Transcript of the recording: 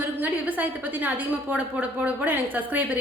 இருக்குங்காட்டி விவசாயத்தை பற்றி நான் அதிகமாக போட போட போட போட எனக்கு சப்ஸ்கிரைபர்.